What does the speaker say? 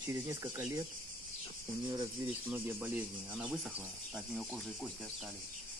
Через несколько лет у нее развились многие болезни. Она высохла, от нее кожа и кости остались.